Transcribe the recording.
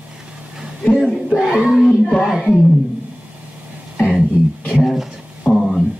His belly button! And he kept on.